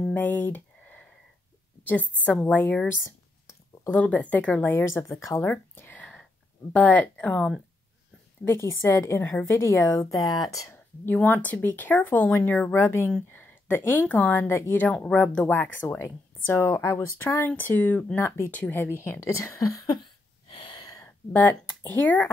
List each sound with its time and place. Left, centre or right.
0.0 s a sound: centre
1.9 s speech: centre
3.1 s a sound: left
3.9 s speech: centre
5.0 s a woman's voice: left
5.4 s speech: left
8.5 s a woman's voice: left
9.4 s speech: left
9.8 s speech: left
11.1 s a woman's voice: left
20.0 s a sound: left
20.7 s a sound: left
21.3 s speech: left